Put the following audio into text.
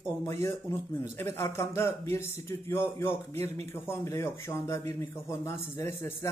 Olmayı unutmayınız. Evet, arkamda bir stüdyo yok, bir mikrofon bile yok. Şu anda bir mikrofondan sizlere seslen.